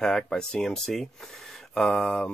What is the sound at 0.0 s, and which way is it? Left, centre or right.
Speech, centre.